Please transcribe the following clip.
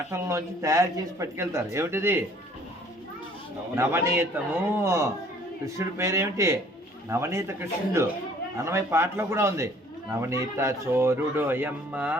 మేకల్లోంచి తయారు చేసి పట్టుకెళ్తారు. ఏమిటిది? నవనీతము. కృష్ణుడి పేరేమిటి? నవనీత కృష్ణుడు. అన్నమయ్య పాటలో కూడా ఉంది, నవనీత చోరుడు అయ్యమ్మ.